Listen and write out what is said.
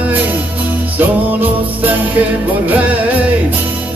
Sono stanco e vorrei.